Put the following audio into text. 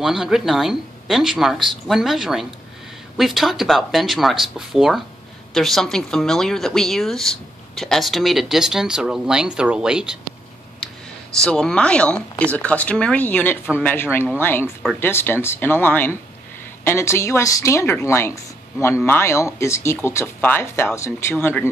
109, benchmarks when measuring. We've talked about benchmarks before. There's something familiar that we use to estimate a distance or a length or a weight. So a mile is a customary unit for measuring length or distance in a line, and it's a U.S. standard length. 1 mile is equal to 5,200.